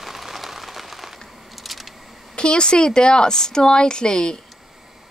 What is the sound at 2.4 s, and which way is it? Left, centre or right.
Speech, left.